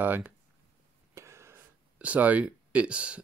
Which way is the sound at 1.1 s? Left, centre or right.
Right.